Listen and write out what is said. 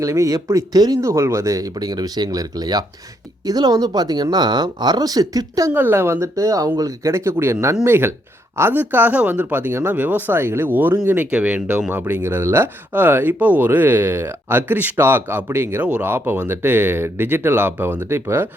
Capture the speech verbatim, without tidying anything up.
எப்படி தெரிந்து கொள்வது இப்படிங்கிற விஷயங்கள் இருக்கு இல்லையா? இதில் வந்து பார்த்திங்கன்னா அரசு திட்டங்களில் வந்துட்டு அவங்களுக்கு கிடைக்கக்கூடிய நன்மைகள், அதுக்காக வந்து பார்த்திங்கன்னா விவசாயிகளை ஒருங்கிணைக்க வேண்டும் அப்படிங்கிறதுல இப்போ ஒரு அக்ரிஸ்டாக் அப்படிங்கிற ஒரு ஆப்பை வந்துட்டு, டிஜிட்டல் ஆப்பை வந்துட்டு இப்போ.